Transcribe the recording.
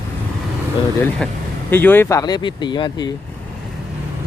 เออเดี๋ยวเรียกพี่ยุ้ยฝากเรียกพี่ตีมาที